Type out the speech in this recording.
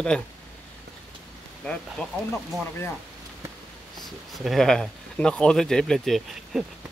Nó khó thế chế bây giờ.